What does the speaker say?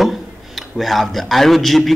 We have the RGB.